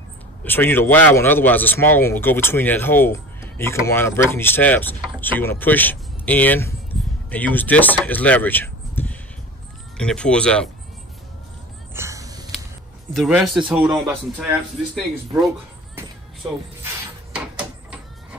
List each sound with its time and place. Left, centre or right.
0.4 s a man's voice: centre
11.9 s a sound: centre
13.1 s a man's voice: centre
16.4 s speech: centre
16.8 s rub: centre